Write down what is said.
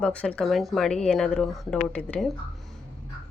ಬಾಕ್ಸಲ್ಲಿ ಕಮೆಂಟ್ ಮಾಡಿ ಏನಾದರೂ ಡೌಟ್ ಇದ್ದರೆ.